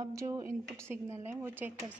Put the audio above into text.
अब जो input signal है वो चेक कर।